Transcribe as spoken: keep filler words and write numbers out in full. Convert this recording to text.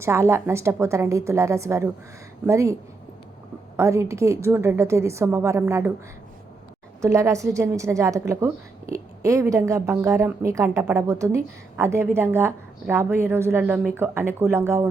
చాలా నష్టపోతారండి తులారాశి వారు. మరి వారింటికి జూన్ రెండో తేదీ సోమవారం నాడు తులారాశిలో జన్మించిన జాతకులకు ఏ విధంగా బంగారం మీ కంట పడబోతుంది, అదేవిధంగా రాబోయే రోజులలో మీకు అనుకూలంగా.